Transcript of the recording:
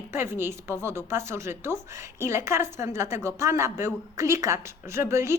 Najpewniej z powodu pasożytów i lekarstwem dla tego pana był klikacz, żeby